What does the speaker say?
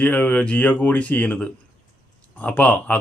ജിയോ കൂടി ചെയ്യുന്നത്. അപ്പോൾ.